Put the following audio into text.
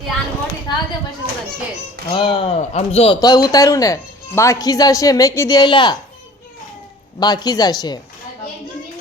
આને મોટી થવા દે પછી હું તને કહીશ. હા, આમ જો તોય ઉતાર્યું ને, બા ખીજાશે. મેકી દે એલા, બા ખીજાશે.